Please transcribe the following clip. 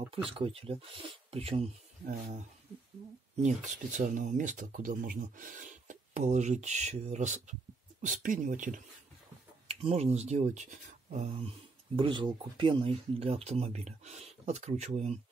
Опрыскивателя, причем нет специального места, куда можно положить вспениватель. Можно сделать брызгалку пеной для автомобиля. Откручиваем.